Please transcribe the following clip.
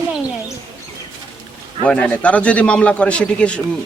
ভয় নাই। তারা যদি মামলা করে সেটিকে?